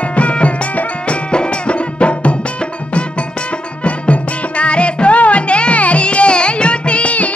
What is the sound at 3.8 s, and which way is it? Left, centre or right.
Music, left.